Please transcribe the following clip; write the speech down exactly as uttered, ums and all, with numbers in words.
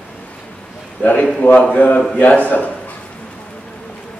Dari keluarga biasa.